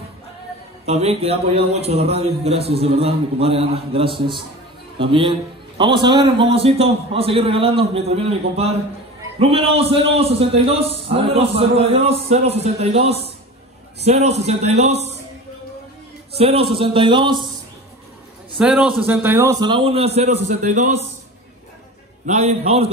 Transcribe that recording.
También que ha apoyado mucho a la radio, gracias de verdad, mi comadre Ana, gracias también. Vamos a ver, mamoncito, vamos a seguir regalando mientras viene mi compadre. Número 062, número 62, 062, 062, 062, 062 a la 1, 062. Nadie, vamos.